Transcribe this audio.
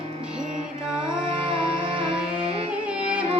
হৃদয়ে।